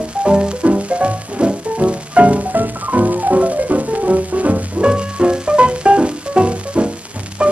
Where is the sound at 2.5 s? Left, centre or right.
Right.